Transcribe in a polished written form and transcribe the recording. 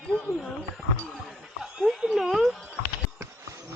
Gówno. Gówno.